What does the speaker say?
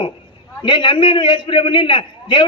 నేను నమ్మాను యేసు ప్రభుని, దేవుడు.